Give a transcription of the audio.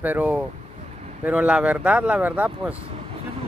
Pero la verdad, pues.